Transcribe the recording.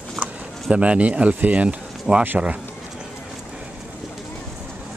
8/2010.